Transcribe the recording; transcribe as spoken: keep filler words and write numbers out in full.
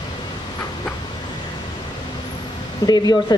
देवी और।